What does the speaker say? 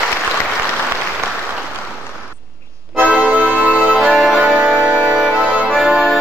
(no speech)